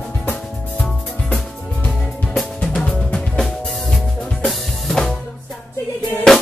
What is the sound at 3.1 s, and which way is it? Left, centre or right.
Music, centre.